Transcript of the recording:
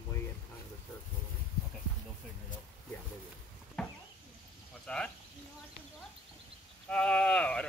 Way in kind of a circle, right? Okay, they'll figure it out. Yeah, they will. What's that? You want to book? I don't.